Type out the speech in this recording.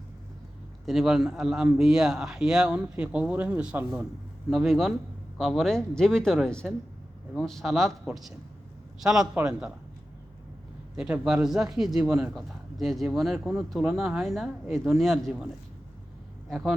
তিনি বলেন, আল আম্বিয়া আহিয়াউন ফি কবুরিহিম ইউসাল্লুন, নবীগণ কবরে জীবিত রয়েছেন এবং সালাত পড়ছেন, সালাত পড়েন তারা। এটা বারজাখি জীবনের কথা, যে জীবনের কোনো তুলনা হয় না এই দুনিয়ার জীবনের। এখন।